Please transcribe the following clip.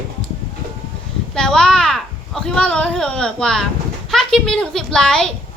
แต่ว่าเอาคิดว่ารสเธออร่อยกว่า ถ้าคลิปนี้ถึง10ไลค์